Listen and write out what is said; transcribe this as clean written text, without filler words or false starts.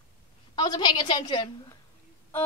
I wasn't paying attention.